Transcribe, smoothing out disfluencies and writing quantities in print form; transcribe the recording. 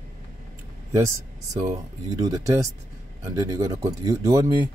Yes, so you do the test and then you're going to continue. Do you want me?